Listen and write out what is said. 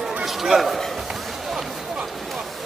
그만.